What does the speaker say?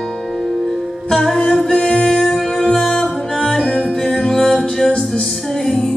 I have been in love and I have been loved just the same.